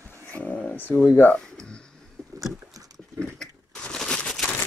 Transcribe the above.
Let's see what we got.